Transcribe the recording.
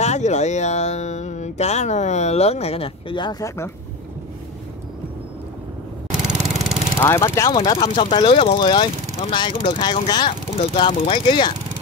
Với lại cá nó lớn này cả nhà, cái giá nó khác nữa. Rồi bác cháu mình đã thăm xong tay lưới rồi mọi người ơi. Hôm nay cũng được hai con cá, cũng được mười mấy ký à.